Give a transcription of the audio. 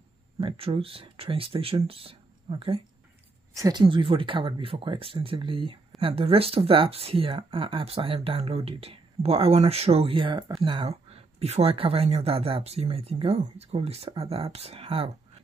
Metros, train stations, okay. Settings we've already covered before quite extensively. Now the rest of the apps here are apps I have downloaded. What I want to show here now, before I cover any of the other apps, you may think, oh, it's called these other apps, how?